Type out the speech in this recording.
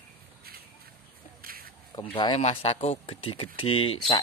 Kembangnya masaku gede-gede sak.